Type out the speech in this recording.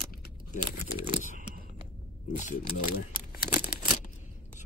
Yeah, there it is. Mr. Miller.